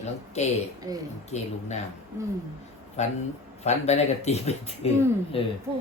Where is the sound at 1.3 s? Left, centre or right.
Centre.